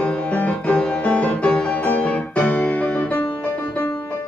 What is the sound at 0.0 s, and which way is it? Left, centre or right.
Music, left.